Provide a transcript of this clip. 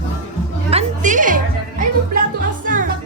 Ante! Ay, mo plato asa.